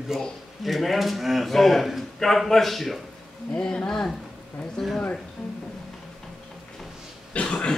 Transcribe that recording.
Go. Amen? Amen. So, God bless you. Amen. Praise the Lord.